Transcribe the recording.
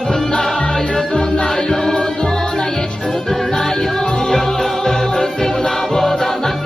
Дунаю, Дунаю, Дунаєчку, Дунаю, як у тебе дивна вода.